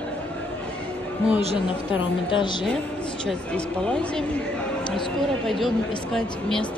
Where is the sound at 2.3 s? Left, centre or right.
Centre.